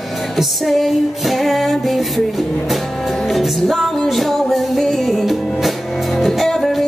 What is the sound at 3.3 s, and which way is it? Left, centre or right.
Music, centre.